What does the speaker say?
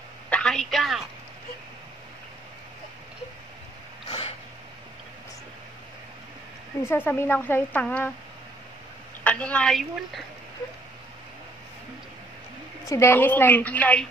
Nakahiga. May sasabihin ako sa'yo, tanga. Ano nga yun? Si Dennis na. COVID-19.